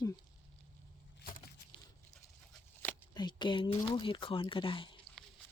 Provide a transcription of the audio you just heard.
ได้แกงอยู่ เห็ดขอนก็ได้